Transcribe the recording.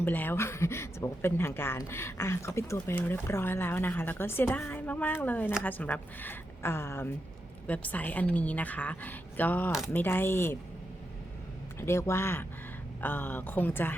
ไปแล้ว จะบอกว่าเป็นทางการ อ่ะเขาปิดตัวไปเรียบร้อยแล้วนะคะ แล้วก็เสียดายมาก ๆ เลยนะคะสำหรับ เว็บไซต์อันนี้นะคะ ก็ไม่ได้ เรียกว่า คงจะ